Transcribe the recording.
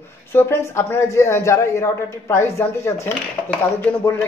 So friends, আপনারা যারা এই রাউটারটির প্রাইস জানতে চাচ্ছেন তো তাদের জন্য বলে।